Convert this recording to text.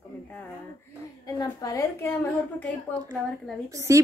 Comentaba. En la pared queda mejor porque ahí puedo clavar clavitos. Sí.